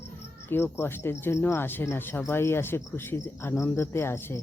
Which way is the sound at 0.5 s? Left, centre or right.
Left.